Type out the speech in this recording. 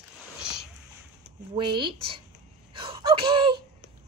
Shh. Wait. Okay.